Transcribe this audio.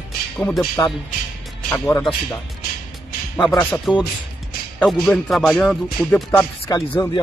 como deputado agora da cidade. Um abraço a todos. É o governo trabalhando, o deputado fiscalizando e